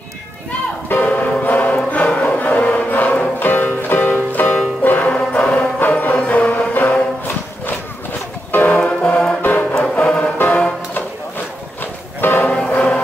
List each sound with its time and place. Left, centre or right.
0.8 s music: left
5.8 s music: left
9.4 s music: left
9.9 s music: centre
10.3 s music: left
12.2 s music: left
12.4 s music: centre